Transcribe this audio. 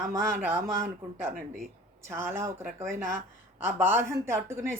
రామా రామా అనుకుంటానండి. చాలా ఒక రకమైన ఆ బాధను తట్టుకునే.